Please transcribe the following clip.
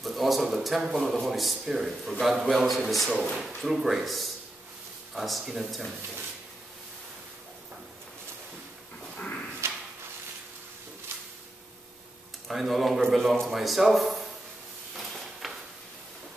But also the temple of the Holy Spirit, for God dwells in the soul through grace as in a temple. I no longer belong to myself.